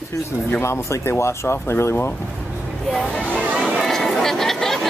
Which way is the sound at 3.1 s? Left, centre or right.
Left.